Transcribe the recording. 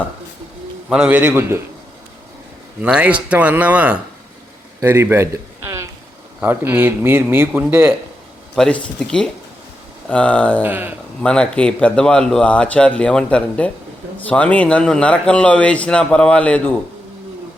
మనం very good. నా ఇష్టం అన్నామా వెరీ బ్యాడ్. కాబట్టి మీరు మీకుండే పరిస్థితికి మనకి పెద్దవాళ్ళు ఆచార్యులు ఏమంటారంటే, స్వామి నన్ను నరకంలో వేసినా పర్వాలేదు.